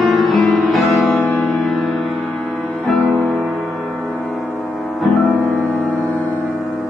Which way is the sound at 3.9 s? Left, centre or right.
Centre.